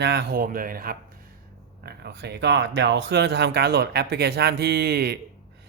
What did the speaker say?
น้า Home เลยนะครับ โอเค ก็เดี๋ยวเครื่องจะทำการโหลดแอปพลิเคชันที่